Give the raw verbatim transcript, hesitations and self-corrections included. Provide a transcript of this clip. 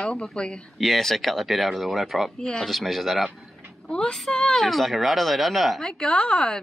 Before you. Yeah, so cut that bit out of the Autoprop. Yeah. I'll just measure that up. Awesome. She looks like a rudder though, doesn't it? My God.